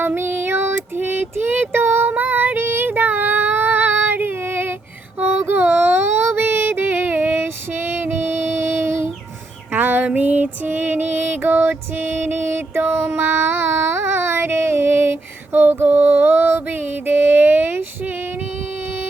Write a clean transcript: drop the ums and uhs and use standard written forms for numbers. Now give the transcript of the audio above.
আমি অতিথি তোমারি দ্বারে, ওগো বিদেশিনী। আমি চিনি গো চিনি তোমারে, ওগো বিদেশিনী।